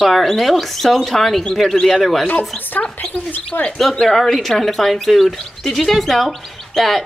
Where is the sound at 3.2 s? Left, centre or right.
Left.